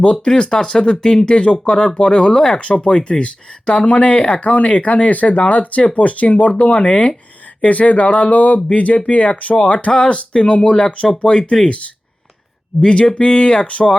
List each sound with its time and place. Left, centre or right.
0.3 s speech: left
7.6 s speech: left
12.8 s speech: left